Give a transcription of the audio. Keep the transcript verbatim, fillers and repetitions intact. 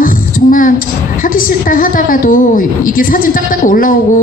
정말 하기 싫다 하다가도 이게 사진 딱딱 올라오고.